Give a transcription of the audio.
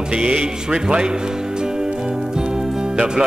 The apes replace the blood.